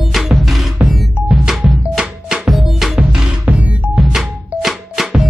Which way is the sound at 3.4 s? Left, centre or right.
Right.